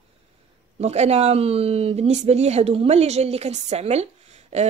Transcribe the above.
Donc أنا بالنسبة لي هادو هما les gels اللي كنستعمل.